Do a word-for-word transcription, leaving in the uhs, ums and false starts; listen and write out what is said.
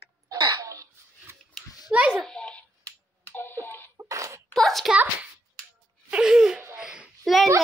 Leise. Poschkap. Lene.